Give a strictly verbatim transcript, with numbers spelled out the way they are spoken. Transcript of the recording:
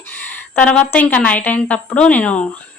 తర్వాత ఇంకా నైట్ అయినప్పుడు నేను.